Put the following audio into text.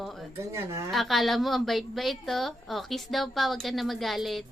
Ganyan ha. Akala mo ang bait-bait oh. Oh, kiss daw pa, wag ka na magalit.